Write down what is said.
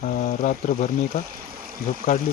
रात्रभर नाही का झोप काढली.